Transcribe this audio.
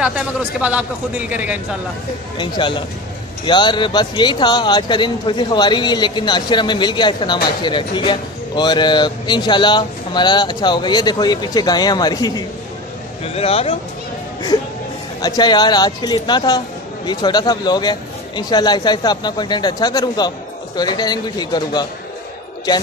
आता है, मगर उसके बाद आपका खुद दिल करेगा इंशाल्लाह। इंशाल्लाह। यार बस यही था आज का दिन, थोड़ी सी खवारी हुई लेकिन आशिर हमें मिल गया, इसका नाम आशिर है, ठीक है। और इंशाल्लाह हमारा अच्छा होगा। ये देखो ये पीछे गायें हमारी नजर आ रहे हो। अच्छा यार आज के लिए इतना था, ये छोटा सा व्लॉग है। इंशाल्लाह ऐसा ऐसा अपना कंटेंट अच्छा करूँगा और स्टोरी टेलिंग भी ठीक करूँगा।